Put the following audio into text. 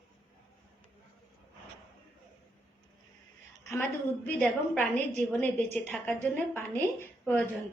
আমাদের উদ্ভিদ এবং প্রাণীর জীবনে বেঁচে থাকার জন্য পানি প্রয়োজন।